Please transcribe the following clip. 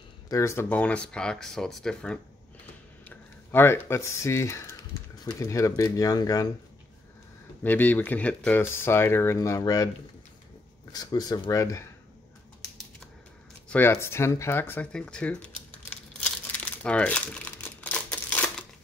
There's the bonus pack, so it's different. All right, let's see if we can hit a big young gun. Maybe we can hit the Seider in the red, exclusive red. So yeah, it's 10 packs, I think, too. All right.